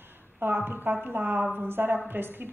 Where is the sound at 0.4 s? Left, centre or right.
Right.